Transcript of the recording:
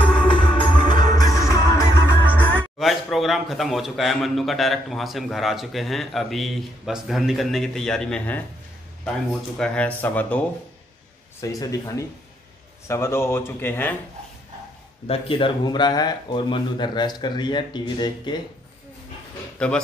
Guys programme ख़त्म हो चुका है मन्नू का, डायरेक्ट वहाँ से हम घर आ चुके हैं। अभी बस घर निकलने की तैयारी में हैं। टाइम हो चुका है 2:15, सही से दिखानी, 2:15 हो चुके हैं। दक्की इधर घूम रहा है और मन्नू उधर रेस्ट कर रही है टीवी देख के। तो बस।